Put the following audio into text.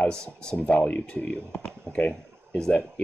Has some value to you, okay, is that